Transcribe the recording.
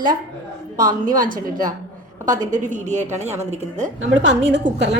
പന്നി വാങ്ങിച്ചിട്ടാ. അപ്പോൾ അതിന്റെ ഒരു വീഡിയോ ആയിട്ടാണ് ഞാൻ വന്നിരിക്കുന്നത്. നമ്മൾ പന്നി ഇന്ന് കുക്കറിലാണ്.